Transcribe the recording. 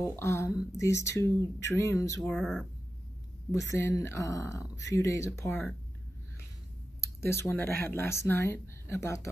These two dreams were within a few days apart. This one that I had last night about the